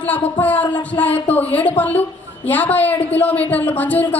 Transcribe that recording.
36 లక్షల 7 పనులు, 57 కిలోమీటర్లు మంజూరు.